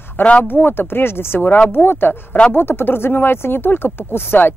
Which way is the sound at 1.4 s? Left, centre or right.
Left.